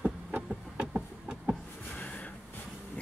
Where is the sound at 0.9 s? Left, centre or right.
Centre.